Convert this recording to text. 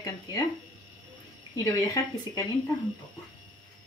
Cantidad. Y lo voy a dejar que se calienta un poco.